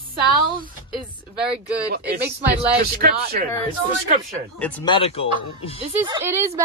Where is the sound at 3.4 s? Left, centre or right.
Right.